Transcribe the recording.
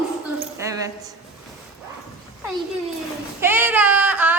Evet. Hadi gidelim. Hera.